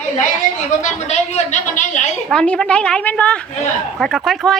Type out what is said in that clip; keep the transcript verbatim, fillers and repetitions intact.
ไหลนี่นี่มันมันได้เลื่อนนะมันได้ไหล ตอนนี้บันไดไหลแม่นบ่ ค่อยก็ค่อยๆ